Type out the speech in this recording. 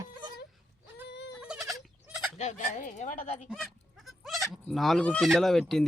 4 పిల్లల పెట్టింది.